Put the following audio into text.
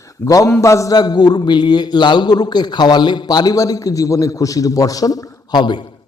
গম, বাজরা, গুড় মিলিয়ে লাল গরুকে খাওয়ালে পারিবারিক জীবনে খুশির বর্ষণ হবে।